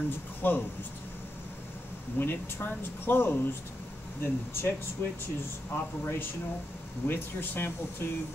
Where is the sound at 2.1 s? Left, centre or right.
Left.